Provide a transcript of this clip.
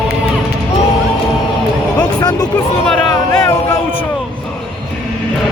99 numara Leo Gaucho.